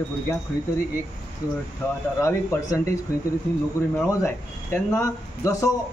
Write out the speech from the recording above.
भुरग्यांक खंय तरी एक ठरावीक पर्संटेज खंय तरी थंय नोकरी मेळोंक जाय. तेन्ना जसो.